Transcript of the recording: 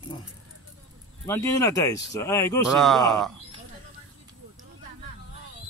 Mantieni la testa, così. Bravo.